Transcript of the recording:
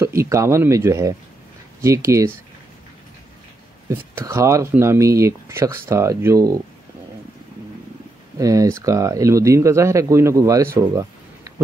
51 में जो है ये केस इफ्तिखार नामी एक शख्स था जो इसका इल्मुद्दीन का ज़ाहिर है कोई ना कोई वारिस होगा।